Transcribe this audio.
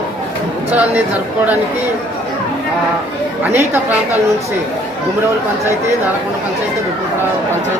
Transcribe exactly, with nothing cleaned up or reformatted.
ఉత్సవాన్ని జరుపుకోవడానికి ఆ, అనేక ప్రాంతాల నుంచి గుమ్మరేవుల పంచాయతీ, దారకొండ పంచాయతీ, దుప్పుల పంచాయతీ.